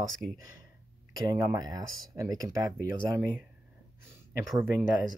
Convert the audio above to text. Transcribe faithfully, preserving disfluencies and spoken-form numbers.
Getting on my ass and making bad videos out of me, and proving that his